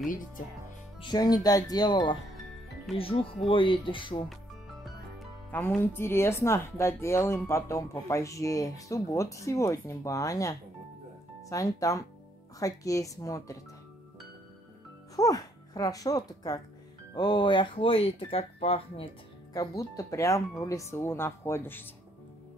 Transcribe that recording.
Видите? Еще не доделала. Лежу хвоей дышу. Кому интересно, доделаем потом попозже. Суббота сегодня, баня. Сань там хоккей смотрит. Фу, хорошо-то как. Ой, а хвоей-то как пахнет. Как будто прям в лесу находишься.